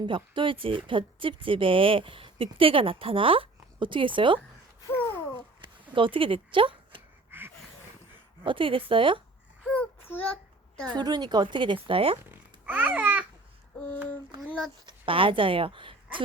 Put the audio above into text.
벽돌집, 볏짚 집에 늑대가 나타나? 어떻게 했어요? 후. 그러니까 어떻게 됐죠? 어떻게 됐어요? 후 불었어요. 부르니까 어떻게 됐어요? 무너졌어요. 맞아요.